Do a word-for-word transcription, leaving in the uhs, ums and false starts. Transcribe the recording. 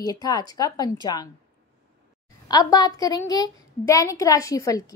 ये था आज का पंचांग। अब बात करेंगे दैनिक राशिफल की।